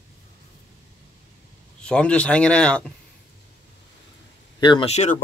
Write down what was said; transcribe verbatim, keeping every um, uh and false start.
So I'm just hanging out here in my shitter.